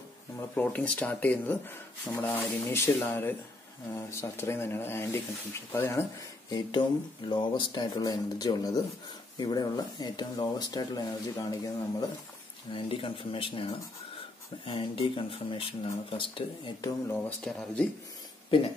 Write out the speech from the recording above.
നമ്മൾ plotting start ചെയ്യുന്നത് നമ്മുടെ ആ ഒരു ഇനീഷ്യൽ ആ ഒരു സ്ട്രക്ചറിൽ തന്നെയാണ്, ആൻറ്റി കൺഫർമേഷൻ. അപ്പോൾ അതിനാണ് ഏറ്റവും ലോവസ്റ്റ് ആയിട്ടുള്ള എനർജി ഉള്ളത്. ഇവിടെയുള്ള ഏറ്റവും ലോവസ്റ്റ് ആയിട്ടുള്ള എനർജി കാണിക്കുന്നത് നമ്മൾ ആൻറ്റി കൺഫർമേഷനാണ്. ആൻറ്റി കൺഫർമേഷനിലാണ് ഫസ്റ്റ് ഏറ്റവും ലോവസ്റ്റ് എനർജി. പിന്നെ